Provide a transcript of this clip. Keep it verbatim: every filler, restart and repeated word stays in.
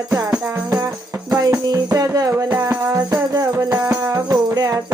टांगा बाई मी सजवला सजवला घोड्याचा.